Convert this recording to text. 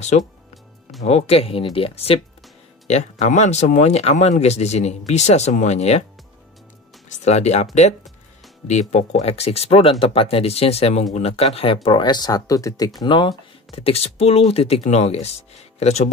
Masuk. Oke, ini dia. Sip. Ya, aman semuanya, aman guys di sini. Bisa semuanya ya. Setelah diupdate di Poco X6 Pro, dan tepatnya di sini saya menggunakan HyperOS 1.0.10.0 guys. Kita coba.